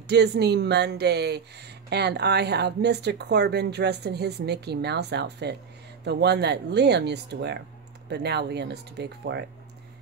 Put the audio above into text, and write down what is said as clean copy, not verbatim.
Disney Monday, and I have Mr. Corbin dressed in his Mickey Mouse outfit, the one that Liam used to wear, but now Liam is too big for it.